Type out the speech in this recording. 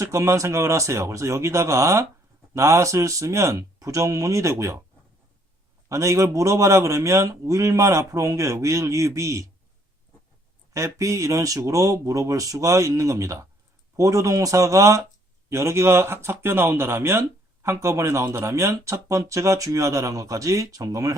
것만 생각을 하세요. 그래서 여기다가 not을 쓰면 부정문이 되고요. 만약 이걸 물어봐라 그러면 will만 앞으로 옮겨요. Will you be happy? 이런 식으로 물어볼 수가 있는 겁니다. 보조동사가 여러 개가 섞여 나온다라면, 한꺼번에 나온다라면 첫 번째가 중요하다라는 것까지 점검을.